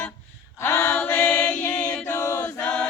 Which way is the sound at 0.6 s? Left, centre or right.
Left.